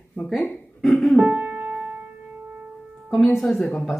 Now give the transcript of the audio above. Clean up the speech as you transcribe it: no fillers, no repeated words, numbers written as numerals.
¿Ok? Comienzo desde el compás.